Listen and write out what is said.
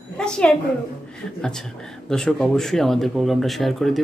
Share করুন। আচ্ছা দর্শক, অবশ্যই আমাদের প্রোগ্রামটা শেয়ার করে দিবেন।